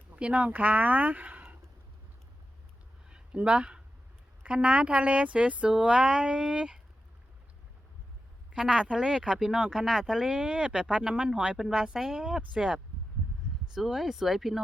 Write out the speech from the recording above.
พี่น้องคะ เห็นบ่ คะน้าทะเลสวยๆ คะน้าทะเลค่ะพี่น้อง คะน้าทะเล ไปผัดน้ำมันหอยเพิ่นว่าแซ่บแซ่บ สวยสวยพี่น้อง